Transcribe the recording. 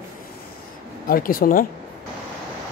আর কিছু না।